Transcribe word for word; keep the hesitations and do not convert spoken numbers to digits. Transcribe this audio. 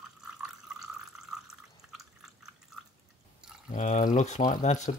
Uh, looks like that's